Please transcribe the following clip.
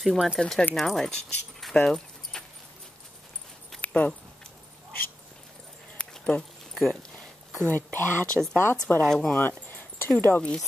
We want them to acknowledge. Bo. Bo. Bo. Good. Good patches. That's what I want. Two doggies.